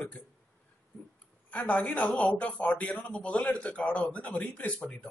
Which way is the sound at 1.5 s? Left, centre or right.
Centre.